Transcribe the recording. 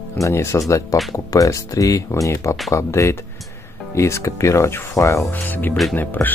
На ней создать папку PS3, в ней папку Update и скопировать файл с гибридной.